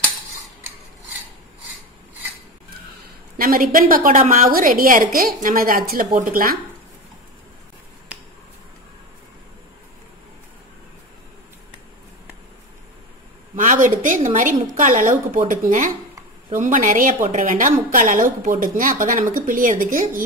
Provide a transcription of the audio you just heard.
நம்ம ரிப்பன் பக்கோடா மாவு ரெடியாக இருக்குது. நம்ம இதை அச்சில் போட்டுக்கலாம். மாவு எடுத்து இந்த மாதிரி முக்கால் அளவுக்கு போட்டுக்குங்க. ரொம்ப நிறைய போட்டுற வேண்டாம், முக்கால் அளவுக்கு போட்டுக்குங்க. அப்போ தான் நமக்கு பிழியறதுக்கு.